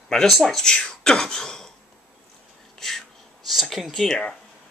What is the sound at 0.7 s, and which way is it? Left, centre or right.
Throat clearing, centre.